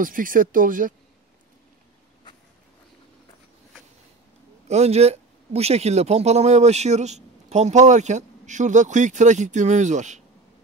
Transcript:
Fixed'de olacak. Önce bu şekilde pompalamaya başlıyoruz. Pompalarken şurada Quick Tracking düğmemiz var.